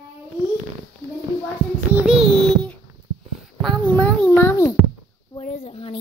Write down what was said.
Ready? I'm gonna be watching TV. Mommy, mommy, mommy. What is it, honey?